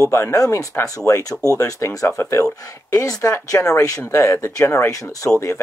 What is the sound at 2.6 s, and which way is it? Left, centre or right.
Speech, left.